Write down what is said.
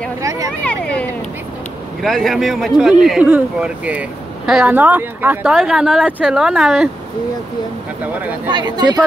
Gracias, amigo Machote, porque se ganó, hasta hoy ganó la chelona, ¿ves? Sí, aquí es. Hasta ahora gané. Sí,